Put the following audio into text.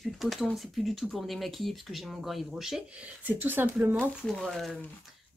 Plus de coton, c'est plus du tout pour me démaquiller puisque j'ai mon gant Yves Rocher. C'est tout simplement pour